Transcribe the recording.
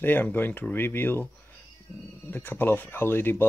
Today I'm going to review a couple of LED